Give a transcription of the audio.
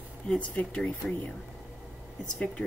And it's victory for you. It's victory.